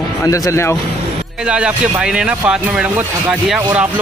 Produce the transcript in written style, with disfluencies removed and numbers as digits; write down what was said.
अंदर चलने आओ। आज आपके भाई ने ना फातिमा मैडम को थका दिया और आप लोग।